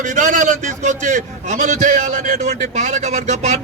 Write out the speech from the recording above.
విధానాలను తీసుకొచ్చి అమలు చేయాలనేటువంటి పాలక వర్గ పార్టీ.